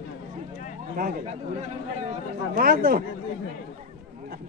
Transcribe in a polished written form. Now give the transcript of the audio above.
कहाँ गए?